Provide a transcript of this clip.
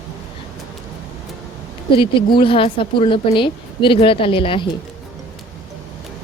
तर इथे गूळ हा असा पूर्णपणे विरघळत आलेला आहे.